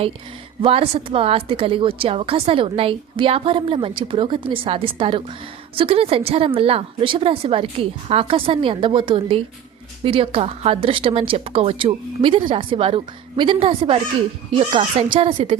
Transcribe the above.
వారసత్వ ఆస్తి కలిగి వచ్చే అవకాశాలు ఉన్నాయి. వ్యాపారంలో మంచి పురోగతిని సాధిస్తారు. శుక్రుని సంచారం వల్ల వృషభ రాశి వారికి ఆకాశాన్ని అందబోతోంది. వీరి యొక్క అదృష్టం అని చెప్పుకోవచ్చు. మిథున రాశి వారికి ఈ యొక్క సంచార స్థితి.